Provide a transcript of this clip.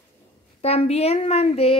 También mandé